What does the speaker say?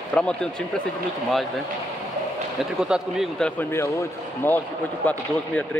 Para manter o time precisa de muito mais, né? Entre em contato comigo no telefone 68 98412 63.